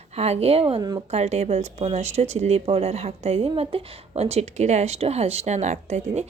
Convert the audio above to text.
ಹಾಗೆ ಒಂದು 3/4 ಟೇಬಲ್ ಸ್ಪೂನಷ್ಟು ಚಿಲ್ಲಿ ಪೌಡರ್ ಹಾಕ್ತಾಯಿದ್ದೀನಿ ಮತ್ತು ಒಂದು ಚಿಟಿಕೆ ಅಷ್ಟು ಅರಿಶಿನ ಹಾಕ್ತಾಯಿದ್ದೀನಿ.